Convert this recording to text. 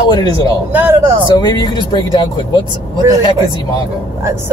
What it is at all. Not at all. So maybe you could just break it down quick. What the heck is Imago?